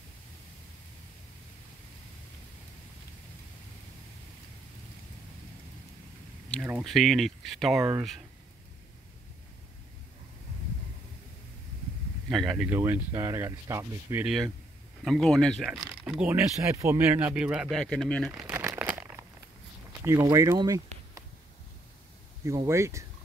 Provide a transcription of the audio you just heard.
I don't see any stars. I got to go inside. I got to stop this video. I'm going inside. I'm going inside for a minute and I'll be right back in a minute. You gonna wait on me? You gonna wait?